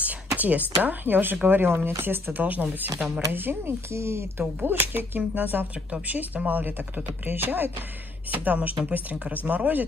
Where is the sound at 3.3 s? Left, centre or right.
Right.